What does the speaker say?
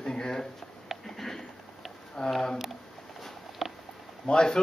Here. My film.